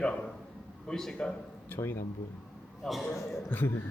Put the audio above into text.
라고요. 보이실까요? 저희는 안 보여요. 안 보여요?